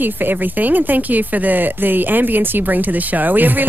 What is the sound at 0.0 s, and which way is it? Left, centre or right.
Speech, right.